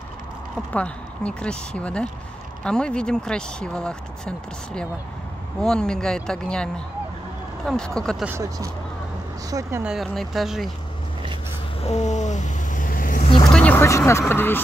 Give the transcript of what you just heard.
Опа, некрасиво, да? А мы видим красиво Лахта-центр слева. Вон мигает огнями. Там сколько-то сотен. Сотня, наверное, этажей. Ой. Никто не хочет нас подвезти.